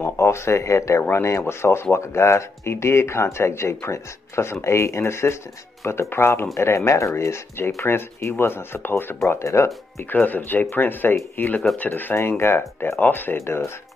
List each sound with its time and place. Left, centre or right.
0.0 s speech: left
1.5 s speech: left
6.5 s speech: left
10.0 s speech: left
12.4 s speech: left
13.0 s speech: left